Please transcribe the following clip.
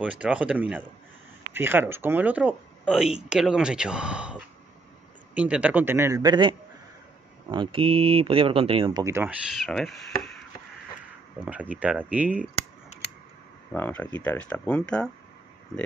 Pues trabajo terminado. Fijaros, como el otro... ¡Ay! ¿Qué es lo que hemos hecho? Intentar contener el verde. Aquí podía haber contenido un poquito más. A ver. Vamos a quitar aquí. Vamos a quitar esta punta. De